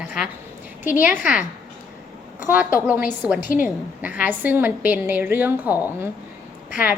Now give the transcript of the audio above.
นะคะ ทีนี้ค่ะ ข้อตกลงในส่วนที่1นะคะซึ่งมันเป็นในเรื่องของ ภา